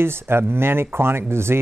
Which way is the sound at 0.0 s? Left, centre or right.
Right.